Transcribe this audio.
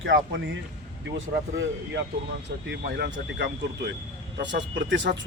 की आपणही दिवस रात्र या तरुणांसाठी, महिलांसाठी काम करतोय, तसाच प्रतिसाद.